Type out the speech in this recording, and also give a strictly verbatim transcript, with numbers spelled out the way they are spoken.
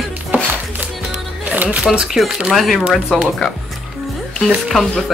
And this one's cute because it reminds me of a red Solo cup. And this comes with